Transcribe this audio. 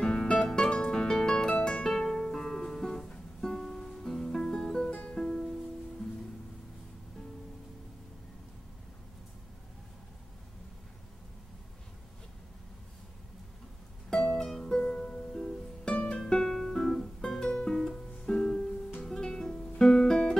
(no speech)